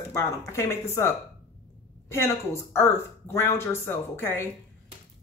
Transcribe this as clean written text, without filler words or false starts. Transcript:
At the bottom. I can't make this up. Pentacles, earth, ground yourself, okay?